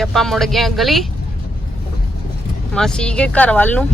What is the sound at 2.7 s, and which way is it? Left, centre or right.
Speech, centre.